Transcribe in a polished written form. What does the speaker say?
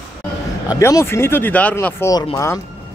Abbiamo finito di dare una forma.